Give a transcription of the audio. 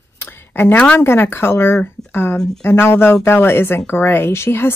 And now I'm going to color, and although Bella isn't gray, she has